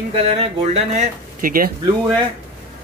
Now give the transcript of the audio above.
Colour है, golden है, ठीक है, ब्लू है।